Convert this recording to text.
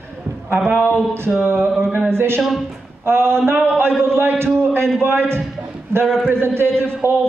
About organization. Now I would like to invite the representative of